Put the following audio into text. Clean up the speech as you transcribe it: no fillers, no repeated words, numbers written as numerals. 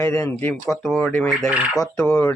এই দেন ডিম, কত বড় ডিম, এই দেখেন কত বড়।